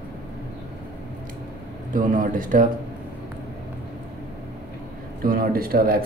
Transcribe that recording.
Do not disturb. Do not disturb.